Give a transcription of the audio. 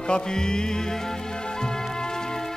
Capì.